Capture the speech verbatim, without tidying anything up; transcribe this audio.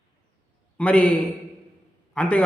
మరి అంతేకాదు.